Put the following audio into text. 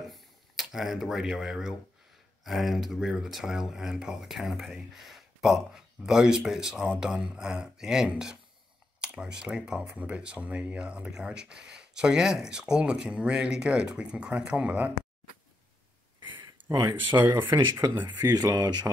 And the radio aerial and the rear of the tail and part of the canopy. But those bits are done at the end, mostly, apart from the bits on the undercarriage. So yeah, it's all looking really good. We can crack on with that. Right, so I've finished putting the fuselage